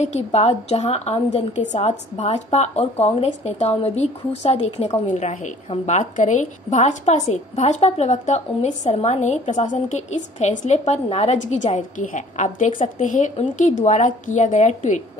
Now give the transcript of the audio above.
के बाद जहां आमजन के साथ भाजपा और कांग्रेस नेताओं में भी गुस्सा देखने को मिल रहा है। हम बात करें भाजपा से, भाजपा प्रवक्ता उमेश शर्मा ने प्रशासन के इस फैसले पर नाराजगी जाहिर की है। आप देख सकते हैं उनके द्वारा किया गया ट्वीट।